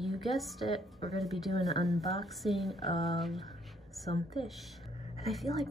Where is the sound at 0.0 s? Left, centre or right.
Centre.